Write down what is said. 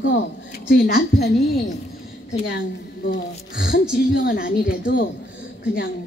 저희 남편이 그냥 뭐 큰 질병은 아니래도 그냥.